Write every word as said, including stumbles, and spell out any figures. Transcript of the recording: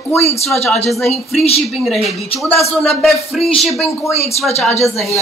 कोई extra charges नहीं, free shipping रहेगी। चौदह सौ नब्बे फ्री शिपिंग, कोई एक्स्ट्रा चार्जेस नहीं।